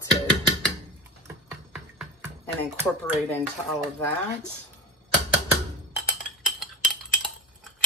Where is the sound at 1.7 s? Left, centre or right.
Centre.